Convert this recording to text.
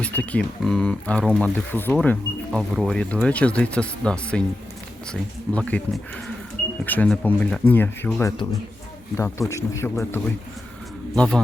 Ось такі аромадифузори в Аврорі. До речі, здається, да, синій цей, блакитний. Якщо я не помиляю. Ні, фіолетовий. Да, точно, фіолетовий. Лаванда.